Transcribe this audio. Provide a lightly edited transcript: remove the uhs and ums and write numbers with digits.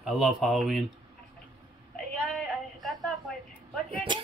I love Halloween. Yeah, I got that part. What's your name?